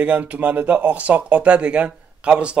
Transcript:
Degan tumanida Oqsoq ota degan qabriston.